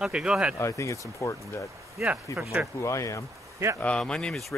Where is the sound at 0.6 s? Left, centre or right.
Left.